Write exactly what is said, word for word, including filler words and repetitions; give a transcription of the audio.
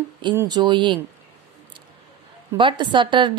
Enjoying. But Saturday.